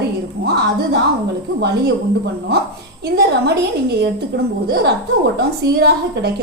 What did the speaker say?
இருக்கும். அதுதான் உங்களுக்கு வலியை உண்டு பண்ணும். இந்த ரெமடியை நீங்கள் எடுத்துக்கிடும் போது ரத்த ஓட்டம் சீராக கிடைக்க.